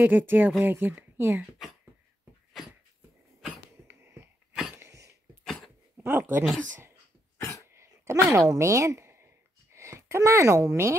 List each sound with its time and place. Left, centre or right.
0.0 s speech: right
3.8 s a sound: right
4.7 s dog: right
5.4 s dog: centre
5.9 s speech: right
7.7 s a sound: right
8.3 s speech: right